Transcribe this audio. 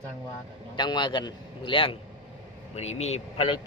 จั่งว่ากันเนาะ จั่งว่ากันมื้อแลง มื้อนี้มีภาร